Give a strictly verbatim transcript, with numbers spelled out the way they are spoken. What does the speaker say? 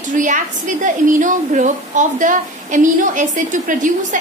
It reacts with the amino group of the amino acid to produce the